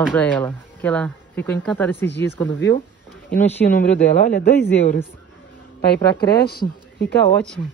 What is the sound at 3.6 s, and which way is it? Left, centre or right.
Speech, left.